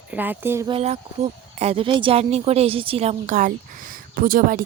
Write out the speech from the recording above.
রাতের বেলা খুব এতটাই জার্নি করে এসেছিলাম কাল পুজো বাড়ি।